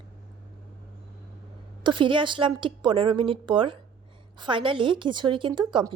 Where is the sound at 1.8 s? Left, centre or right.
Centre.